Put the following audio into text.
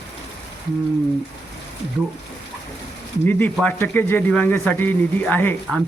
निधी 5% जे दिव्यांगासाठी निधी आहे.